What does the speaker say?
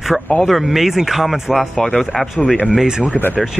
For all their amazing comments last vlog. That was absolutely amazing. Look at that, there she